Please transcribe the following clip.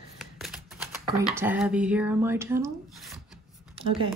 Great to have you here on my channel. Okay.